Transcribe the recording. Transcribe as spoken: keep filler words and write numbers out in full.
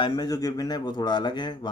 में जो गिवन है वो थोड़ा अलग है।